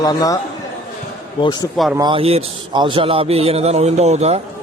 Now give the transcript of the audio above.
Alanda boşluk var. Mahir, Aljal abi yeniden oyunda o da.